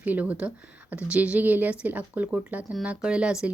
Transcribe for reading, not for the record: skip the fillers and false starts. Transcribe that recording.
Feel होतं. आता जे जे गेले असतील अक्कलकोटला त्यांना कळलं असेल.